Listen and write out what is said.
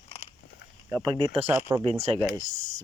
Kapag dito sa probinsya guys,